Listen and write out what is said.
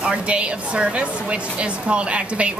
Our day of service, which is called Activate.